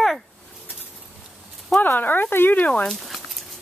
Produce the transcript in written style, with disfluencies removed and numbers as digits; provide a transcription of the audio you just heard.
What on earth are you doing?